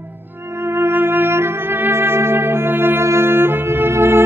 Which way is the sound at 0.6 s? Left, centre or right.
Right.